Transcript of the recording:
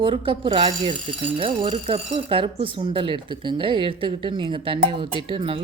1 cup ragi எடுத்துக்கோங்க. 1 cup கருப்பு சுண்டல் எடுத்துக்கோங்க. எடுத்துக்கிட்டு நீங்கள் தண்ணி ஊற்றிட்டு நல்லா.